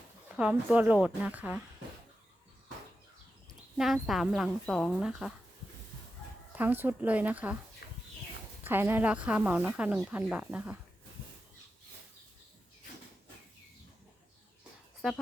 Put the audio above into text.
พร้อมตัวโหลดนะคะ หน้า3หลัง2นะคะ ทั้งชุดเลยนะคะ ขายในราคาเหมานะคะ 1,000 บาทนะคะ